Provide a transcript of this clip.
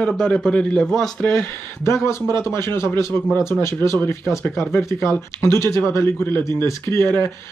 Nerăbdare părerile voastre. Dacă v-ați cumpărat o mașină sau vreți să vă cumpărați una și vreți să o verificați pe carVertical, duceți-vă pe linkurile din descriere.